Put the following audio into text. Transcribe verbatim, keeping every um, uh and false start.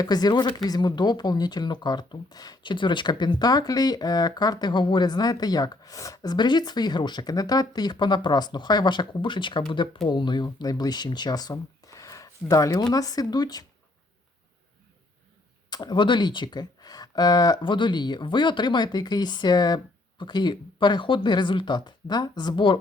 Козірожок візьму дополнительну карту. Четвірочка пентаклей. Е, Карти говорять, знаєте як? Збережіть свої грошики, не тратьте їх понапрасну. Хай ваша кубишечка буде повною найближчим часом. Далі у нас ідуть водолійчики. Е, Водолії, ви отримаєте якийсь е, такий переходний результат. Да? Збор.